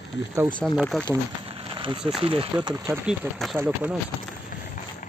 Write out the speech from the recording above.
Y está usando acá con Cecilia este otro charquito que ya lo conoce.